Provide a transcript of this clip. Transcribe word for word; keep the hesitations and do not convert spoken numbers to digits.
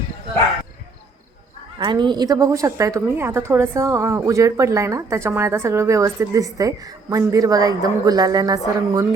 आणि इथं बघू शकताय तुम्ही, आता थोडंसं अ, उजेड पडलाय ना, त्याच्यामुळे आता सगळं व्यवस्थित दिसतंय. मंदिर बघा, एकदम गुलाल्यानं असं रंगून.